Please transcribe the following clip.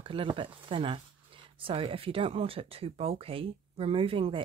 A little bit thinner. So if you don't want it too bulky, removing that